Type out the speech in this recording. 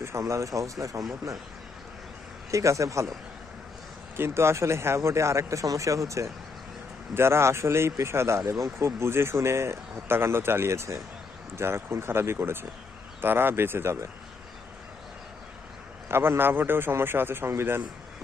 সামলানো সহজ না, সম্ভব না। ঠিক আছে, ভালো। কিন্তু আসলে হ্যাঁ ভোটে আর একটা সমস্যা হচ্ছে, যারা আসলেই পেশাদার এবং খুব বুঝে শুনে হত্যাকাণ্ড চালিয়েছে, যারা খুন খারাপি করেছে, তারা বেঁচে যাবে। আবার না ভোটেও সমস্যা আছে, সংবিধান।